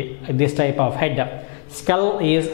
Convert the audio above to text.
This type of head. Skull is.